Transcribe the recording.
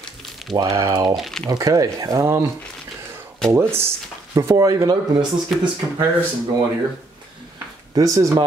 Wow. Okay. Well, let's, before I even open this, let's get this comparison going here. This is my